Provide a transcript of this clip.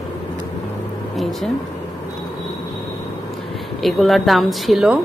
এই যে এগুলার দাম ছিল।